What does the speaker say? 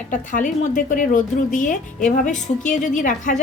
একটা থালির মধ্যে করে রোদ্রু দিয়ে এভাবে শুকিয়ে যদি রাখা যায়।